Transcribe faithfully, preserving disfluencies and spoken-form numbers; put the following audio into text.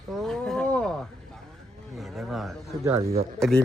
โอ้ นี่เด็กน้อยสุดยอดดีครับไอ้ดี